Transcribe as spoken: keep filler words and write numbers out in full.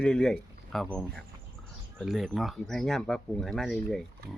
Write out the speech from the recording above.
เรื่อย ครับผม เป็นเลขเนาะ ๆสิพยายามปรับปรุงให้มาเรื่อยๆ